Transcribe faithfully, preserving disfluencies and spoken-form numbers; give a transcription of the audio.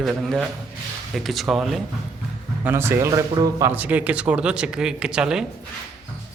ఈ విధంగా ఎక్కించుకోవాలి. మనం సీలర్ ఎప్పుడు పలచగా ఎక్కించకూడదు, చిక్కగా ఎక్కించాలి.